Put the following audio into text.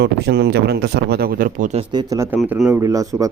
Notification तुमच्यापर्यंत सर्वात अगोदर पोहोचत असते. चला तर मित्रांनो, व्हिडिओला सुरुवात.